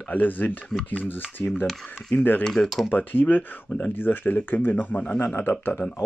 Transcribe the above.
Alle sind mit diesem System dann in der Regel kompatibel und an dieser Stelle können wir nochmal einen anderen Adapter dann